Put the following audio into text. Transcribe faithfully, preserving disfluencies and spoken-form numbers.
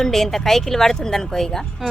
ఇంత కైకిలు పడుతుంది అనుకో ఇక.